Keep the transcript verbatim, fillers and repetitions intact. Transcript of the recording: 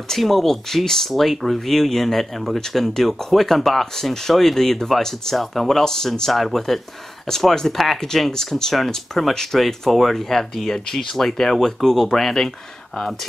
T-Mobile G Slate review unit, and we're just going to do a quick unboxing, show you the device itself and what else is inside with it. As far as the packaging is concerned, it's pretty much straightforward. You have the uh, G Slate there with Google branding, um,